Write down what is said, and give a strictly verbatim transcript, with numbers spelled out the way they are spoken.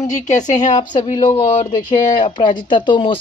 जी, कैसे हैं आप सभी लोग? और देखिए, अपराजिता तो।